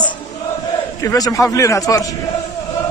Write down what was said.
كيفاش محافلينها، تفرج.